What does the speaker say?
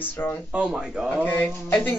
Strong. Oh my god. Okay, I think.